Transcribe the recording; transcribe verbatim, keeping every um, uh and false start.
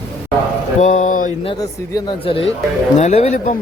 ഇപ്പോൾ ഇന്നത്തെ സ്ഥിതി എന്താ വെച്ചാൽ, നിലവിലിപ്പം.